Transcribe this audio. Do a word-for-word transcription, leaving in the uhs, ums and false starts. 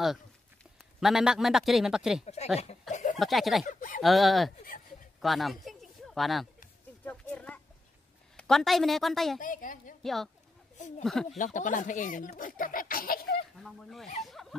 Ờ. Mai mai bạc mai bạc chơi đi, mai bạc chơi đi. Bạc chạy chơi đây. Ờ ờ ờ. Quan năm. Quan năm. Quan tay mà nè, quan tay. Hiểu. Lóc tập con làm thấy em.